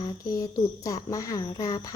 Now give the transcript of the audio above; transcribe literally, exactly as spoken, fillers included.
เกตุจะมหาราภ